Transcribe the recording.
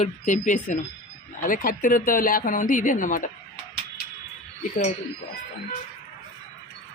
తెంపేసాను. అదే కత్తెరతో లేకుండా ఉంటే ఇదే అన్నమాట. ఇక్కడ ఒకటి వస్తాను.